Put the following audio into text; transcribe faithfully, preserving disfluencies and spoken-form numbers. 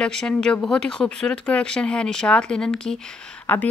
Collection जो बहुत ही खूबसूरत कलेक्शन है निशात लिनन की। अभी।